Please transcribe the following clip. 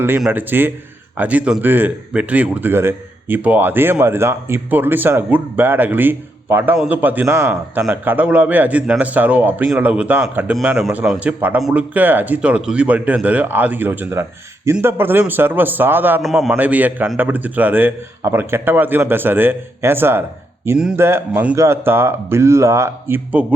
நடித்து அஜித் வந்து வெற்றியை கொடுத்துக்காரு. இப்போது அதே மாதிரி தான் இப்போ ரிலீஸ் ஆன good bad ugly படம் வந்து பார்த்தீங்கன்னா தன்னை கடவுளாகவே அஜித் நினச்சிட்டாரோ அப்படிங்கிற அளவுக்கு தான் கடுமையான விமர்சனம் வந்துச்சு. படம் முழுக்க அஜித்தோட துதி பாடிட்டே இருந்தார் ஆதிக் ரவிச்சந்திரன். இந்த படத்துலையும் சர்வ சாதாரணமாக மனைவியை கண்டபடி திட்டுறாரு, அப்புறம் கெட்ட வார்த்தைகள்லாம் பேசுறாரு. ஏன் சார் இந்த மங்காத்தா பில்லா இப்போ